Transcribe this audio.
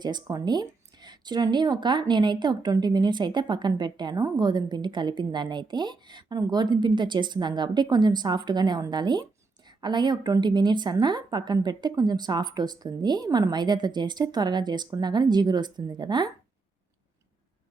చేసుకోండి. చూడండి, నేనైతే ఒక 20 మినిట్స్ అయితే పక్కన పెట్టాను గోధుమ పిండి కలిపిన దాన్ని అయితే. మనం గోధుమ పిండితో చేస్తున్నాం కాబట్టి కొంచెం సాఫ్ట్గానే ఉండాలి. అలాగే ఒక 20 మినిట్స్ అన్న పక్కన పెడితే కొంచెం సాఫ్ట్ వస్తుంది. మనం మైదాతో చేస్తే త్వరగా చేసుకున్నా కానీ జిగురు వస్తుంది కదా.